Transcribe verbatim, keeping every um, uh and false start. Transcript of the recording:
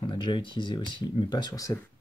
On a déjà utilisé aussi, mais pas sur cette.